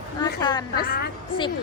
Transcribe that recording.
น่าทาน 10